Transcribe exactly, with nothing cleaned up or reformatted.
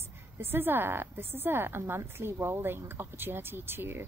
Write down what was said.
This is a this is a, a monthly rolling opportunity to